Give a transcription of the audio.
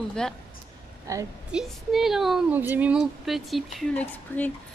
On va à Disneyland, donc j'ai mis mon petit pull exprès.